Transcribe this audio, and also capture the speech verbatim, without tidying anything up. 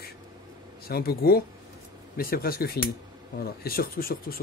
C'est un peu court, mais c'est presque fini. Voilà. Et surtout, surtout, surtout.